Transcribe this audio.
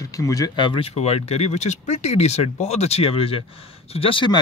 की मुझे average provide करी, which is pretty decent, बहुत अच्छी एवरेज है। So just.